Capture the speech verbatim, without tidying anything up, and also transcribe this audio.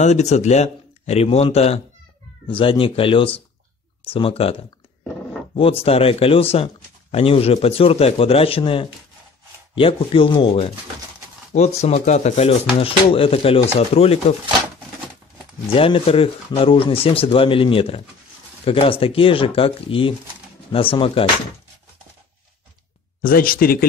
Понадобится для ремонта задних колес самоката. Вот старые колеса, они уже потертые, квадраченные. Я купил новые. От самоката колес не нашел, это колеса от роликов. Диаметр их наружный семьдесят два миллиметра. Как раз такие же, как и на самокате. За четыре